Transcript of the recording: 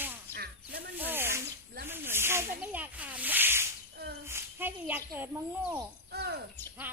อ่ะแล้วมันเหมือนกันแล้วมันเหมือน ใครจะไม่อยากอ่าน เออ ใครจะอยากเกิดมาโง่ เออ